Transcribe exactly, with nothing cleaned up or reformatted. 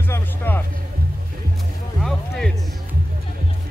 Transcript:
Ist am Start. Auf geht's!